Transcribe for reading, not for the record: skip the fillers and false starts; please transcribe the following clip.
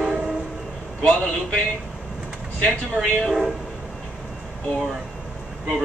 Guadalupe, Santa Maria, or Grover.